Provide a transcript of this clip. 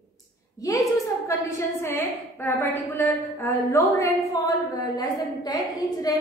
ये जो सब कंडीशंस हैं, particular low rainfall, less than 10 inch.